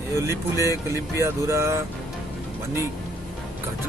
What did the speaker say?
यो लिपुलेक लिम्पियाधुरा भन्ने घटना।